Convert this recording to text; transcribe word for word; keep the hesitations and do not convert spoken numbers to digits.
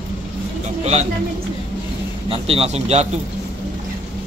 Pelan-pelan. Nanti langsung jatuh.